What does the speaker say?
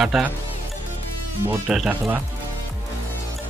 ବହୁତ ଟେଷ୍ଟ ଆସ୍ବା।